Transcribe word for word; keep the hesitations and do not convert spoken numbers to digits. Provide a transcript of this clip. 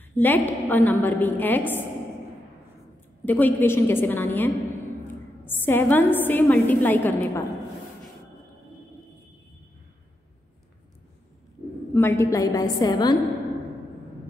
Let a number be x. देखो equation कैसे बनानी है, सेवन से मल्टीप्लाई करने पर, multiply by seven.